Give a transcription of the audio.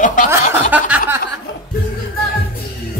둥근 다람쥐.